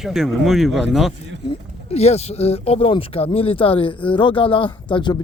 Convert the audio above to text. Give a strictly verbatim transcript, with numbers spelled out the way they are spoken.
Wiemy, mówi pan, no. Jest y, obrączka military Rogala, tak żeby.